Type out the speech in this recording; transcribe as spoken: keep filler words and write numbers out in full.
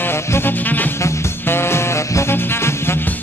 (no speech)